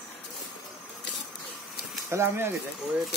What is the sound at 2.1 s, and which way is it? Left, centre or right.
Speech, right.